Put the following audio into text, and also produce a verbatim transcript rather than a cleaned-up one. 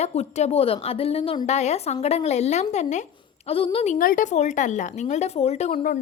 കുറ്റബോധം, അതിൽ നിന്നുണ്ടായ സങ്കടങ്ങളെല്ലാം തന്നെ അതൊന്നും നിങ്ങളുടെ ഫോൾട്ടല്ല. നിങ്ങളുടെ ഫോൾട്ട്.